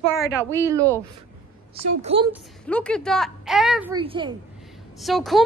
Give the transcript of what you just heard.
Bar that we love. So come look at that, everything. So come.